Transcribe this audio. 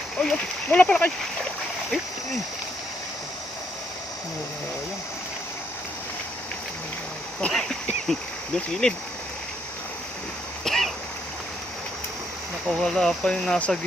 Ay, ay, wala pala kay. Eh. Sayang. Doon sa gilid. Nakawala pa yung nasa.